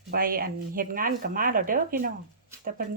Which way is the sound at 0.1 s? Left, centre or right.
Right.